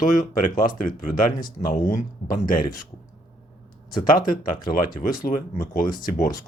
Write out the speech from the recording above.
Метою перекласти відповідальність на ОУН Бандерівську. Цитати та крилаті вислови Миколи Сціборського.